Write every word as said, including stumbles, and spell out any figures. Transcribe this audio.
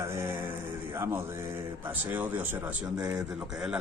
De, digamos, de paseo, de observación de, de lo que es la